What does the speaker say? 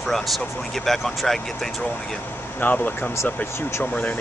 For us. Hopefully we can get back on track and get things rolling again. Nobila comes up a huge homer there in